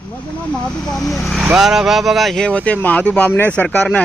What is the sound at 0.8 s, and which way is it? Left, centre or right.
Speech, centre.